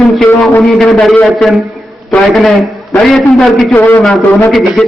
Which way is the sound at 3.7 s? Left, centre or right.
Left.